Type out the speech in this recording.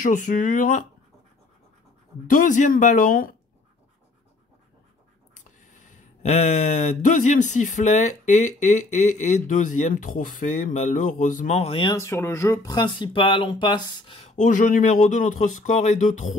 Chaussure. Deuxième ballon. Deuxième sifflet et deuxième trophée. Malheureusement, rien sur le jeu principal. On passe au jeu numéro 2. Notre score est de 3.